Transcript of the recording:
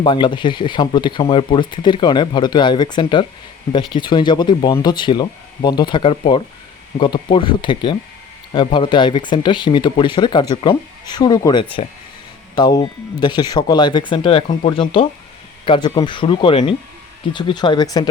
বাংলাদেশের সাম্প্রতিক সময়ের পরিস্থিতির কারণে ভারতীয় আইভ্যাক সেন্টার বেশ কিছুদিন যাবতই বন্ধ ছিল। বন্ধ থাকার পর গত পরশু থেকে ভারতীয় আইভ্যাক সেন্টার সীমিত পরিসরে কার্যক্রম শুরু করেছে। তাও দেশের সকল আইভ্যাক সেন্টার এখন পর্যন্ত কার্যক্রম শুরু করেনি। কিছু কিছু আইভ্যাক সেন্টার।